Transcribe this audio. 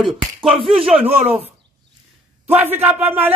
Confusion all over. Twafika pa.